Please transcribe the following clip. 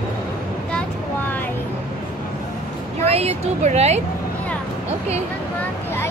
That's why. You're a YouTuber, right? Yeah. Okay. But Mommy, I